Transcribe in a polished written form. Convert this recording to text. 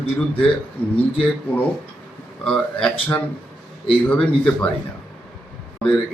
বিরুদ্ধে নিজে কোনো অ্যাকশান এইভাবে নিতে পারি না। আমাদের।